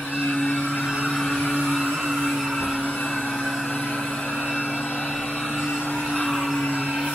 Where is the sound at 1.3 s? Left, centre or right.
Centre.